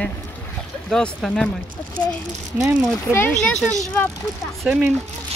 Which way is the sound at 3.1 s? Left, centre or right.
Left.